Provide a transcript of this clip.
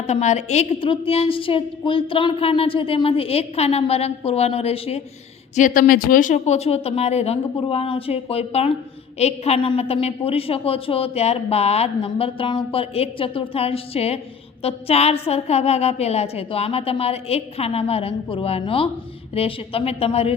તમારે એક તૃતીયાંશ છે, કુલ ત્રણ ખાના છે, તેમાંથી એક ખાનામાં રંગ પૂરવાનો રહેશે. જે તમે જોઈ શકો છો, તમારે રંગ પૂરવાનો છે, કોઈ પણ એક ખાનામાં તમે પૂરી શકો છો. ત્યારબાદ નંબર 3 ઉપર એક ચતુર્થાંશ છે, તો ચાર સરખા ભાગ આપેલા છે, તો આમાં તમારે એક ખાનામાં રંગ પૂરવાનો રહેશે. તમે તમારી